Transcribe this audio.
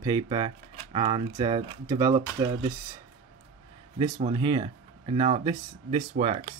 Paper and developed this one here. And now this works.